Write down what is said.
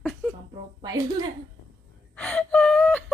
Pang profile.